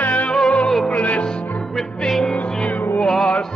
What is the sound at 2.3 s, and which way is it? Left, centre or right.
Music, left.